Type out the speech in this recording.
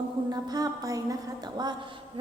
คุณภาพไปนะคะ แต่ว่า